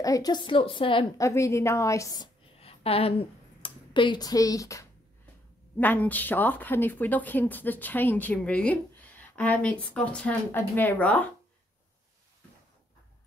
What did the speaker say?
It just looks a really nice boutique men's shop. And if we look into the changing room, it's got a mirror.